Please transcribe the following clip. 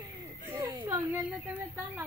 Sí. Con él no te metas la